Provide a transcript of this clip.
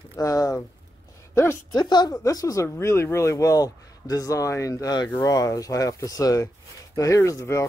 They thought this was a really, really well designed garage, I have to say. Now here's the